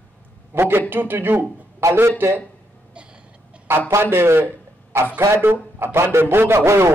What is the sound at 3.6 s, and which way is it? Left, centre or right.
A man's voice, right.